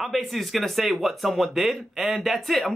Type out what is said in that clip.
I'm basically just gonna say what someone did, and that's it. I'm